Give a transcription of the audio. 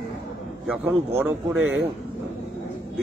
যখন বড় করে।